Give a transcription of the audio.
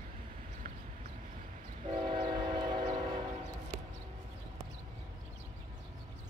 (no speech)